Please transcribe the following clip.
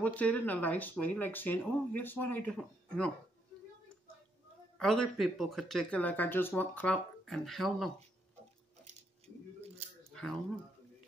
Would say it in a nice way, like saying, oh, here's what I do. No. Other people could take it like I just want clout, and hell no. Hell no.